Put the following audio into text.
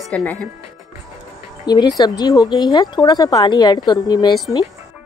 करना है। ये मेरी सब्जी हो गई है, थोड़ा सा पानी ऐड करूँगी मैं इसमें।